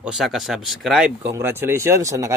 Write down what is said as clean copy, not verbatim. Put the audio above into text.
Usa ka subscribe. Congratulations sa naka.